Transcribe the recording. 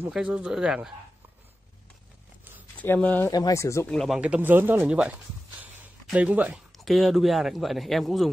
Một cách rất dễ dàng. Em hay sử dụng là bằng cái tấm dớn đó là như vậy. Đây cũng vậy, cái Dubia này cũng vậy này, em cũng dùng.